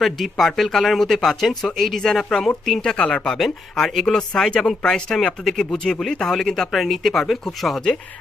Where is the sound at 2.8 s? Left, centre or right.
Centre.